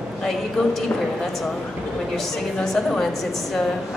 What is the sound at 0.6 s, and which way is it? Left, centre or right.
Speech, centre.